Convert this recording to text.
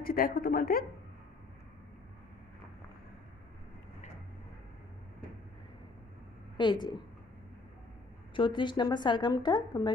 দেখো তোমাদের এই যে 34 নম্বর সারগামটা তোমরা।